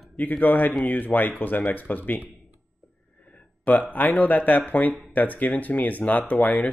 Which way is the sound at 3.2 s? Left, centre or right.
Left.